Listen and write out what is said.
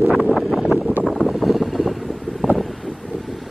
(no speech)